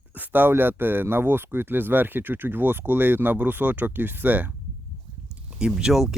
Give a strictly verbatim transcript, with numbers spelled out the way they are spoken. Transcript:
Ставлять, е, навоскують лише зверху чуть-чуть воску лиють на брусочок, і все. І бджолки.